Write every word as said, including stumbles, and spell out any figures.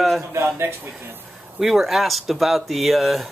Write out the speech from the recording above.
Uh, Come down next weekend. We were asked about the uh,